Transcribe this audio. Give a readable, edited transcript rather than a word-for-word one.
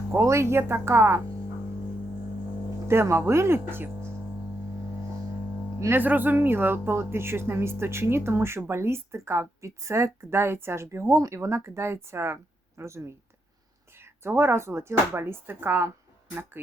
Коли є така тема вильотів, незрозуміло, полетить щось на місто чи ні, тому що балістика під це кидається аж бігом, і вона кидається, розумієте. Цього разу летіла балістика на Київ.